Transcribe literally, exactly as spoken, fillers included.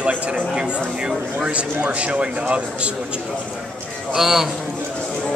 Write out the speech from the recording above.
Like today do for you, or is it more showing to others what you can do? Um.